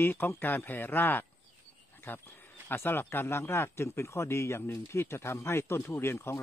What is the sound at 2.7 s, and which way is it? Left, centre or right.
Speech, left.